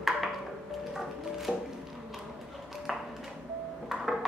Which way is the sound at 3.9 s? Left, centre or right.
Centre.